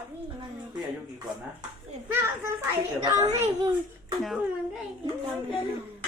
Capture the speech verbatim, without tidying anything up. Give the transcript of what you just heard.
พี่อายุกี่ขวบนะ แม่สงสัยจะให้กินมันได้กิน